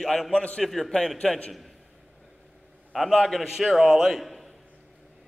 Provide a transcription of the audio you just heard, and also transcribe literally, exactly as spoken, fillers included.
I want to see if you're paying attention. I'm not going to share all eight.